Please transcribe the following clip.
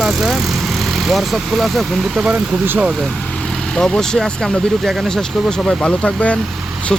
আছে, হোয়াটসঅ্যাপ খোলা আছে, ফোন দিতে পারেন খুবই সহজে। তো অবশ্যই আজকে আমরা ভিডিওটি এখানে শেষ করবো। সবাই ভালো থাকবেন, সুস্থ।